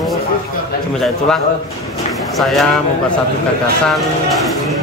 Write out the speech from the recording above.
Semenjak itulah saya membuat satu gagasan.